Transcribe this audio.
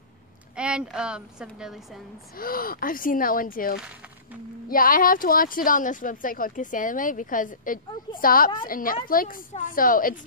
And Seven Deadly Sins. I've seen that one too. Yeah, I have to watch it on this website called KissAnime because it stops in Netflix, so it's